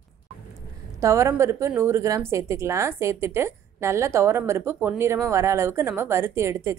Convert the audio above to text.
துவரம்பருப்பு 100 கிராம் சேர்த்துக்கலாம். சேர்த்துட்டு நல்லா துவரம்பருப்பு பொன்னிறமாக வர அளவுக்கு நம்ம வறுத்து எடுத்துக்கலாம்.